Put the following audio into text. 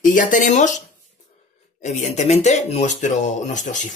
Y ya tenemos, evidentemente, nuestro sifón.